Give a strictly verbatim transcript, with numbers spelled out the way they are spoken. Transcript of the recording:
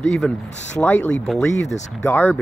Even slightly believe this garbage.